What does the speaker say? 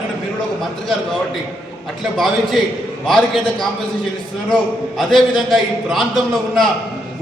మీరు కూడా ఒక మంత్రి గారు కాబట్టి అట్లా భావించి వారికైతే కాంపెన్సేషన్ ఇస్తున్నారో అదేవిధంగా ఈ ప్రాంతంలో ఉన్న